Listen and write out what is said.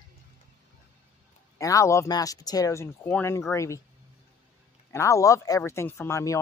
And I love mashed potatoes and corn and gravy. And I love everything from my meal.